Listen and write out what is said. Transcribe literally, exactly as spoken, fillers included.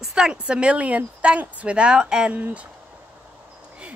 Thanks a million, thanks without end.